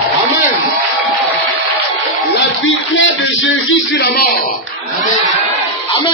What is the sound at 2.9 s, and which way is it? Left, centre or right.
Music, left.